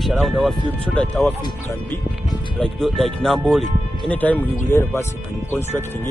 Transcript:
Around our field so that our field can be like Namboole. Anytime he will help us in constructing.